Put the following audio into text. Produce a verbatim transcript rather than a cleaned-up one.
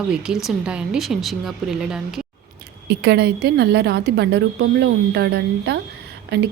Vehicles ఉంటాయండి శని శింగణాపూర్ వెళ్ళడానికి. ఇక్కడైతే నల్ల రాతి బండ రూపంలో ఉంటాడంట. అండ్.